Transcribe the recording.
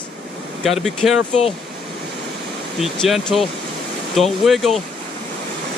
Gotta be careful. Be gentle. Don't wiggle.